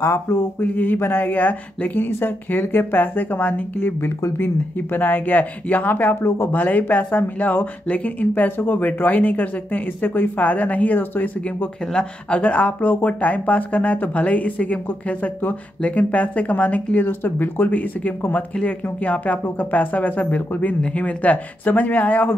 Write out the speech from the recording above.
आप लोगों के लिए ही बनाया गया है, लेकिन इसे खेल के पैसे कमाने के लिए बिल्कुल भी नहीं बनाया गया है। यहाँ पे आप लोगों को भले ही पैसा मिला हो, लेकिन इन पैसों को विड्रॉ ही नहीं कर सकते हैं, इससे कोई फ़ायदा नहीं है दोस्तों इस गेम को खेलना। अगर आप लोगों को टाइम पास करना है तो भले ही इस गेम को खेल सकते हो, लेकिन पैसे कमाने के लिए दोस्तों बिल्कुल भी इस गेम को मत खेलिएगा, क्योंकि यहाँ पे आप लोगों का पैसा वैसा बिल्कुल भी नहीं मिलता है। समझ में आया हो।